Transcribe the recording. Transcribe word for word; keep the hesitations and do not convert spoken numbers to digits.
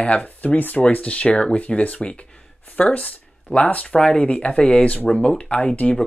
I have three stories to share with you this week. First, last Friday, the F A A's Remote I D